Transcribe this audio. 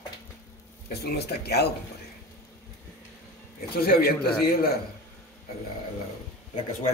Esto no está taqueado, compadre. Esto se avienta así a la cazuela.